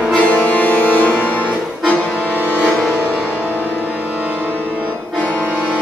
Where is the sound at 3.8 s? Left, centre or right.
Right.